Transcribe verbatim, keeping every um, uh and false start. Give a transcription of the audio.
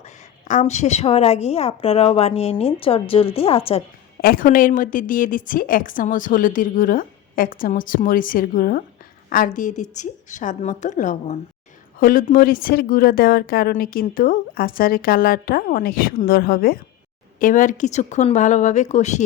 আম শেষ হওয়ার আগেই আপনারাও বানিয়ে নিন চটজলদি আচার। এখন এর মধ্যে দিয়ে দিচ্ছি এক চামচ হলুদের গুঁড়ো, এক চামচ মরিচের গুঁড়ো আর দিয়ে দিচ্ছি স্বাদ মতো লবণ। হলুদ মরিচের গুঁড়ো দেওয়ার কারণে কিন্তু আচারের কালারটা অনেক সুন্দর হবে। এবার কিছুক্ষণ ভালোভাবে কষিয়ে।